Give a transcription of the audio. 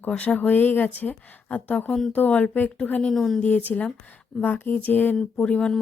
কষা হয়েই গেছে। আর তখন তো অল্প একটুখানি নুন দিয়েছিলাম, বাকি যে পরিমাণ।